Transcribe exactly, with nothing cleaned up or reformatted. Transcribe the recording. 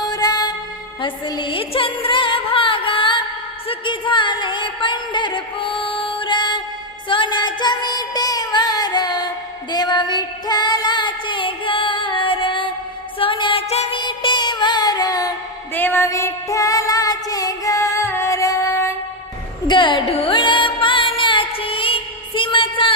हसली चंद्रभागा, सुखी झाले पंढरपूर. सोन्याच्या विटेवर देवा विठ्ठलाचे घर. सोन्याच्या विटेवर देवा विठ्ठलाचे घर. गढूळ पाण्याची सीमाचा.